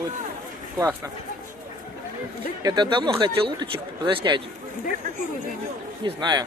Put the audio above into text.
Будет классно. Я давно хотел уточек заснять. Не знаю.